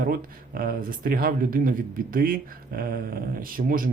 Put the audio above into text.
Народ застерігав людину від біди, що може.